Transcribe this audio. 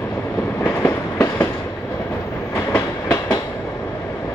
(no speech)